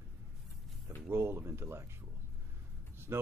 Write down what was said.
The role of intellectuals.